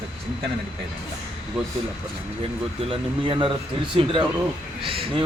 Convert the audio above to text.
ಚಿಂತನೆ ನಡೀತಾ ಇದೆ ಅಂತ. ಗೊತ್ತಿಲ್ಲಪ್ಪ, ನನಗೇನು ಗೊತ್ತಿಲ್ಲ. ನಿಮಗೇನಾರು ತಿಳಿಸಿದ್ರೆ ಅವರು ನೀವು.